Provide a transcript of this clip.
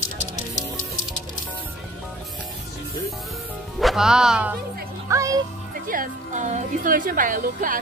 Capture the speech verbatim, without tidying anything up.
Wow. Hi. It's actually a uh, installation by a local.